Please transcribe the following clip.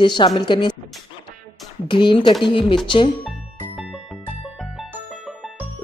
शामिल करनी है ग्रीन कटी हुई मिर्चें।